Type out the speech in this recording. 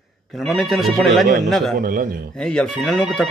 Que normalmente no se pone el año en nada. No se pone el año. Y al final no te